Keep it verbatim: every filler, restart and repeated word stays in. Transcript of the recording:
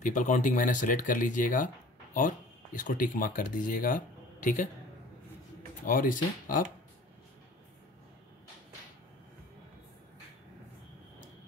People counting minus select कर लीजिएगा और इसको टिक मार्क कर दीजिएगा, ठीक है। और इसे आप।